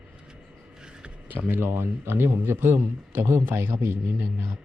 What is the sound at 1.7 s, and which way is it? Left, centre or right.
Speech, right.